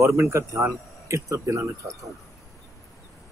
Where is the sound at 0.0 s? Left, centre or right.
Right.